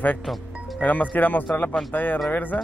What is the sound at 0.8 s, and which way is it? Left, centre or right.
Speech, left.